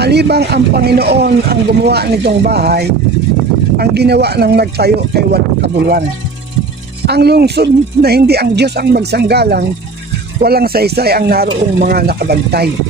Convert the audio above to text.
Malibang ang Panginoon ang gumawa nitong bahay, ang ginawa ng nagtayo ay walang kabuluhan. Ang lungsod na hindi ang Diyos ang magsanggalang, walang saysay ang naroong mga nakabantay.